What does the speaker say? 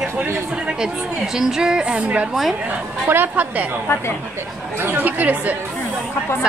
It's ginger and red wine. これはパテ。パテ。ピクルス。